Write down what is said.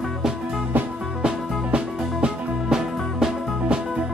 (no speech)